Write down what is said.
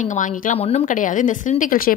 நீங்கள் வாங்கிக்கலாம். ஒன்றும் கிடையாது. இந்த சிலிண்ட்ரிக்கல் ஷேப்.